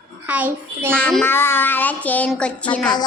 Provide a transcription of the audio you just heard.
Hi మా అమ్మ వాళ్ళ చేనుకి వచ్చిన.